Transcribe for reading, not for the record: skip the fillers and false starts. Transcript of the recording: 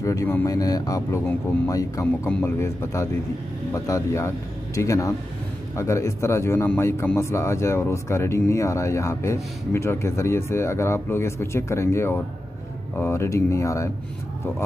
Video में मैंने आप लोगों को माइक का मुकम्मल वेज बता दिया, ठीक है ना। अगर इस तरह जो है ना माइक का मसला आ जाए और उसका रीडिंग नहीं आ रहा है यहाँ पे मीटर के ज़रिए से, अगर आप लोग इसको चेक करेंगे और रीडिंग नहीं आ रहा है तो।